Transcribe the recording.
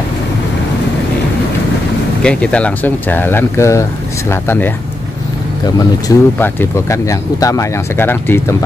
Oke, kita langsung jalan ke selatan ya, ke menuju padepokan yang utama yang sekarang di tempat.